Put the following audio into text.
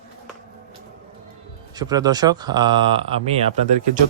সুপ্রিয় দর্শক, আমি আপনাদেরকে।